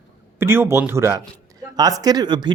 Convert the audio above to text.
প্রিয় বন্ধুরা, আজকের।